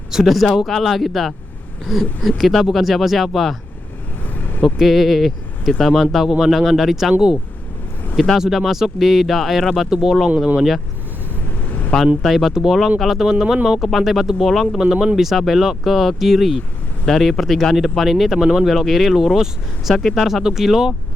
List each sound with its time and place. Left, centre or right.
0.1 s speech: centre
2.7 s speech: centre
4.8 s speech: centre
7.1 s speech: centre
8.1 s speech: centre
10.2 s speech: right
12.2 s speech: centre
14.8 s speech: centre
15.1 s speech: centre
18.4 s speech: centre
18.7 s speech: centre